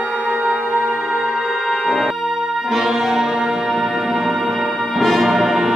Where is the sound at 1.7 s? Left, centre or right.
Centre.